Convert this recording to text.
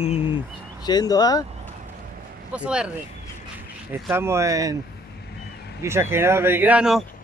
Yendo a Pozo Verde. Estamos en Villa General Belgrano.